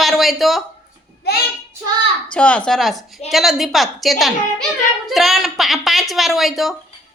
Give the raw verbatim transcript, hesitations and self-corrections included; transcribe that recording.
વાર હોય તો? છ. સરસ. ચલો દીપક, ચેતન, ત્રણ પા- પાંચ વાર હોય તો?